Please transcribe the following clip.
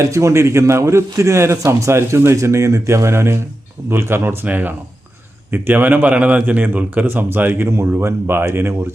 കൊണ്ടിരിക്കുന്ന ഒരു ഒത്തിരി നേരം സംസാരിച്ചു എന്ന് വെച്ചിട്ടുണ്ടെങ്കിൽ നിത്യമേനോന് ദുൽഖറിനോട് സ്നേഹമാണോ? നിത്യമേനോൻ പറയണതെന്ന് വെച്ചിട്ടുണ്ടെങ്കിൽ ദുൽഖർ സംസാരിക്കുന്നത് മുഴുവൻ ഭാര്യനെ കുറിച്ച്.